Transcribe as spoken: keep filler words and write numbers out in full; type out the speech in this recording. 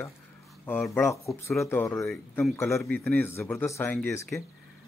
और बड़ा खूबसूरत और एकदम कलर भी इतने ज़बरदस्त आएंगे इसके।